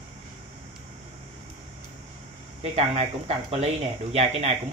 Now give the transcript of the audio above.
Cái cần này cũng cần ply nè, độ dài cái này cũng.